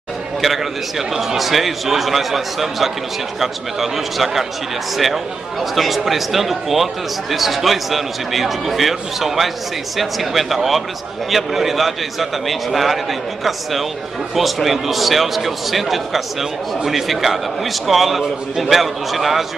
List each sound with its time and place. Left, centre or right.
0.4 s a man's voice: centre